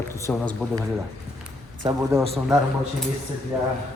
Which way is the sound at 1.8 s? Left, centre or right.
Centre.